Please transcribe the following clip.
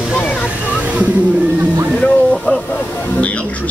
The Ultra.